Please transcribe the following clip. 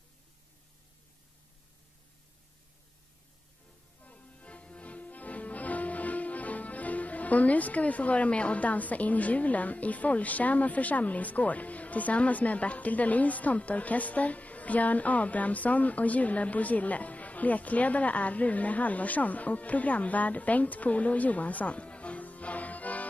Och nu ska vi få vara med och dansa in julen i Folltjärna församlingsgård tillsammans med Bertil Dahlins tomtorkester, Björn Abrahamsson och Julabo Gille. Lekledare är Rune Halvarsson och programvärd Bengt Polo Johansson.